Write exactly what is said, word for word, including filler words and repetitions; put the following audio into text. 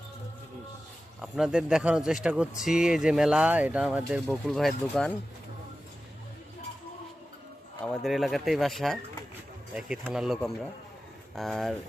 আপনাদের দেখানোর চেষ্টা করছি এই যে মেলা, এটা আমাদের বকুল ভাইয়ের দোকান, আমাদের এলাকাতেই বাসা, একই থানার লোক আমরা। আর।